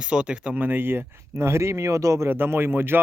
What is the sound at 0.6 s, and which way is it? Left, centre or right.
Speech, right.